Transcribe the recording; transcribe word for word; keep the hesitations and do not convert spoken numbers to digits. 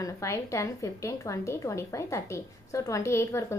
Five ten fifteen twenty twenty five thirty. So twenty eight వరకు.